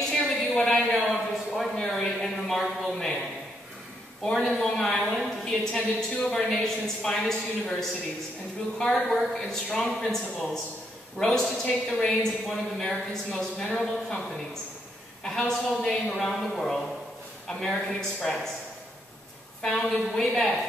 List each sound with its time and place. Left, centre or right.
0.6 s a woman's voice: centre
4.2 s a woman's voice: centre
5.0 s speech: centre
5.6 s a woman's voice: centre
15.2 s a woman's voice: centre
19.6 s a woman's voice: centre